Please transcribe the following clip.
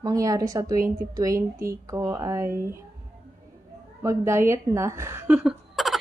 Mangyari sa 2020 ko ay mag-diet na.